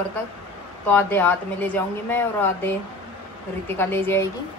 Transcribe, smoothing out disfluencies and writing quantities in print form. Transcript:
तक। तो आधे हाथ में ले जाऊंगी मैं और आधे रितिका ले जाएगी।